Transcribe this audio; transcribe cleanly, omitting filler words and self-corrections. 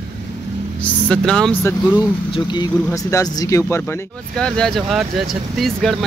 सतनाम सतगुरु, जो कि गुरु घासीदास जी के ऊपर बने। नमस्कार, जय जोहार, जय छत्तीसगढ़। मैं